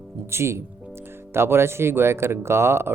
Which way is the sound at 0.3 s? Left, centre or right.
Right.